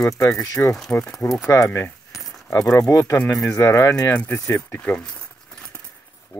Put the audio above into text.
Вот так еще вот руками, обработанными заранее антисептиком.